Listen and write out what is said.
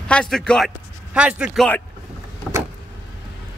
Has the gut. Has the gut.